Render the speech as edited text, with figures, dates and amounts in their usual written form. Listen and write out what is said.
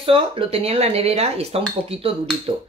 Eso lo tenía en la nevera y está un poquito durito.